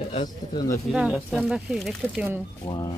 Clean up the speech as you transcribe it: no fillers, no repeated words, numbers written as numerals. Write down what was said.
Astea trandafirele Da, astea? Trandafirele, cât e unul? Wow.